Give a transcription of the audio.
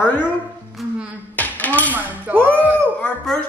Are you? Mm-hmm. Oh my god. Woo! Our first